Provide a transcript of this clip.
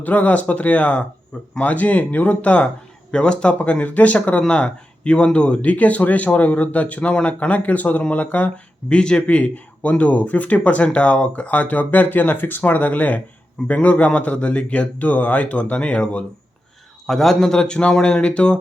ಹೃದ್ರೋಗ ಆಸ್ಪತ್ರೆಯ ಮಾಜಿ ನಿವೃತ್ತ ವ್ಯವಸ್ಥಾಪಕ ನಿರ್ದೇಶಕರನ್ನು ಈ ಒಂದು ಡಿ.ಕೆ. ಸುರೇಶ್ ಅವರ ವಿರುದ್ಧ ಚುನಾವಣಾ ಕಣಕ್ಕಿಳಿಸೋದ್ರ ಮೂಲಕ ಬಿಜೆಪಿ ಒಂದು 50% ಆ ಅಭ್ಯರ್ಥಿಯನ್ನು ಫಿಕ್ಸ್ ಮಾಡಿದಾಗಲೇ ಬೆಂಗಳೂರು ಗ್ರಾಮಾಂತರದಲ್ಲಿ ಗೆದ್ದು ಆಯಿತು ಅಂತಲೇ ಹೇಳ್ಬೋದು. ಅದಾದ ನಂತರ ಚುನಾವಣೆ ನಡೀತು.